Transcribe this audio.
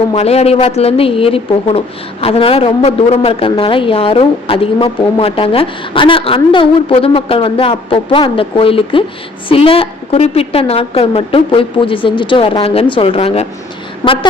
மலை அடிவாரத்துலேருந்து ஏறி போகணும். அதனால் ரொம்ப தூரமாக இருக்கிறதுனால யாரும் அதிகமாக போக மாட்டாங்க. ஆனால் அந்த ஊர் பொதுமக்கள் வந்து அப்பப்போ அந்த கோயிலுக்கு சில குறிப்பிட்ட நாட்கள் மட்டும் போய் பூஜை செஞ்சுட்டு வர்றாங்கன்னு சொல்கிறாங்க. மற்ற.